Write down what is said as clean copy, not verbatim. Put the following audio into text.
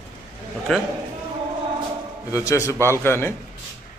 Okay, ఇది వచ్చేసి balcony.